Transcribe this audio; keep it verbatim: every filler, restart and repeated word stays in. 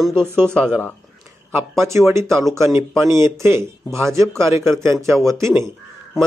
आनंदोत्सव साजरा. आप्पाचीवाडी, तालुका निपाणी येथे भाजप कार्यकर्त्यांच्या वतीने.